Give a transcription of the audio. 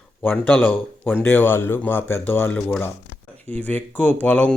వంటలు వండేవాళ్ళు మా పెద్దవాళ్ళు కూడా. ఇవి ఎక్కువ పొలం.